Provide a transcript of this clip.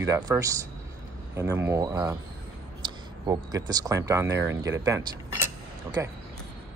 Do that first, and then we'll get this clamped on there and get it bent. Okay.